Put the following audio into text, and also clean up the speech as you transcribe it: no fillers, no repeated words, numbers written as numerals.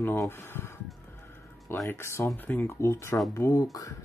Of like something Ultrabook.